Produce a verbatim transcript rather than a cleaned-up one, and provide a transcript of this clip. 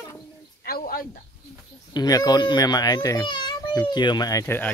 អៅឲ្យ មានកូនមានម៉ែឯងទេខ្ញុំជឿម៉ែឯងធ្វើអាច។